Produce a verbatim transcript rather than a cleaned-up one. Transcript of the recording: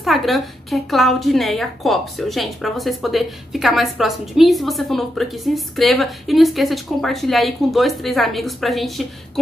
Instagram, que é Claudineia Copsel. Gente, pra vocês poderem ficar mais próximo de mim, se você for novo por aqui, se inscreva e não esqueça de compartilhar aí com dois, três amigos pra gente